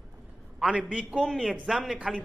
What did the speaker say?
અને બીકોમની એક્ઝામને ખાલી.